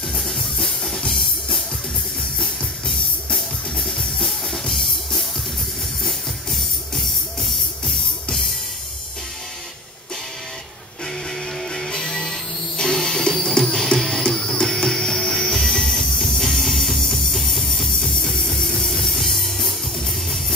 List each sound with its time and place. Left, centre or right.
0.2 s drum: centre
0.9 s drum kit: centre
3.3 s music: centre
7.8 s music: centre
11.9 s music: centre